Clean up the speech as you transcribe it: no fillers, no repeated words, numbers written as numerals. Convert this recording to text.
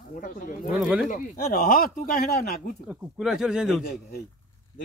ଭଲ କଲି। ଏ ରହ, ତୁ କାଇଁ ସେଟା ନାଗୁଛୁ? କୁକୁର ଅଛି, ସେମିତି ଦଉଛି। ହେଇ।